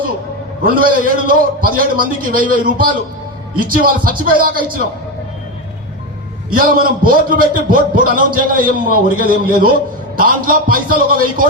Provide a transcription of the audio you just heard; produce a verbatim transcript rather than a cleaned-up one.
రెండు వేల ఏడులో పదిహేడు మందికి వెయ్యి వెయ్యి రూపాయలు ఇచ్చి వాళ్ళు చచ్చిపోయేదాకా ఇచ్చినాం. ఇవాళ మనం బోర్డులు పెట్టి board board announce చేయగానే ఏం ఒరిగేది ఏం లేదు. దాంట్లో పైసలు ఒక వెయ్యి కోట్లు.